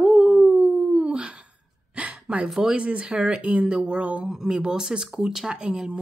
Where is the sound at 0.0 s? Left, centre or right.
Centre.